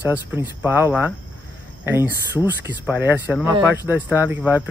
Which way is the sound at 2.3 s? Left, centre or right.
Centre.